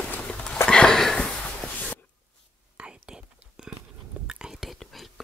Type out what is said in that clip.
I did wake.